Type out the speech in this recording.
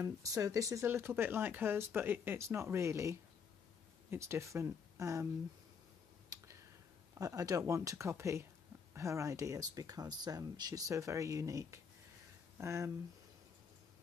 So this is a little bit like hers, but it's not really. It's different. I don't want to copy her ideas because she's so very unique.